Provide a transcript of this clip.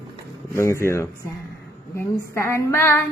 เบิ่งสิเนาะ จากแดนอีสานบ้าน